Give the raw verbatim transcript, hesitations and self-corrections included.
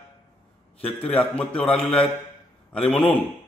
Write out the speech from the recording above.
शेतकरी आत्महत्येवर आलेले आहेत आणि म्हणून.